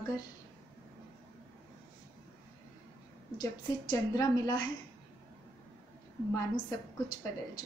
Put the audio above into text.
मगर जब से चंद्रा मिला है मानो सब कुछ बदल चुका।